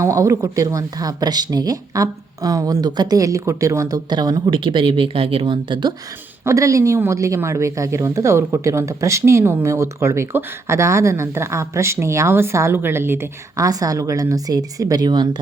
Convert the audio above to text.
ಅವರು ಕೊಟ್ಟಿರುವಂತಹ ಪ್ರಶ್ನೆಗೆ ಆ ಒಂದು ಕಥೆಯಲ್ಲಿ ಕೊಟ್ಟಿರುವಂಥ ಉತ್ತರವನ್ನು ಹುಡುಕಿ ಬರೀಬೇಕಾಗಿರುವಂಥದ್ದು. ಅದರಲ್ಲಿ ನೀವು ಮೊದಲಿಗೆ ಮಾಡಬೇಕಾಗಿರುವಂಥದ್ದು, ಅವರು ಕೊಟ್ಟಿರುವಂಥ ಪ್ರಶ್ನೆಯನ್ನು ಒಮ್ಮೆ ಓದ್ಕೊಳ್ಬೇಕು. ಅದಾದ ನಂತರ ಆ ಪ್ರಶ್ನೆ ಯಾವ ಸಾಲುಗಳಲ್ಲಿದೆ ಆ ಸಾಲುಗಳನ್ನು ಸೇರಿಸಿ ಬರೆಯುವಂಥದ್ದು.